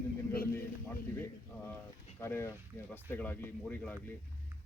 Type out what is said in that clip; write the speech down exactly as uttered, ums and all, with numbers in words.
ಮುಂದಿನ ದಿನಗಳಲ್ಲಿ ಮಾಡ್ತೀವಿ. ಆ, ಕಾರ್ಯ ರಸ್ತೆಗಳಾಗಲಿ, ಮೋರಿಗಳಾಗಲಿ.